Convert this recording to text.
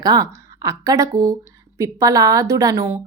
అక్కడకు పిప్పలాదుడను.